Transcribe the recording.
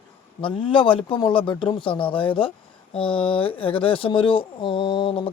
നല്ല വലിപ്പമുള്ള ബെഡ്റൂംസാണ്. അതായത് ഏകദേശം ഒരു നമുക്ക്.